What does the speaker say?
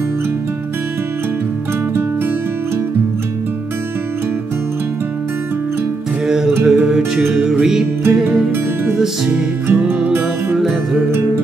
Tell her to reap it with a sickle of leather.